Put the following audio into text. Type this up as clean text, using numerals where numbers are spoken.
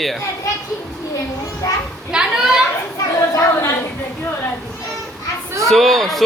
શું?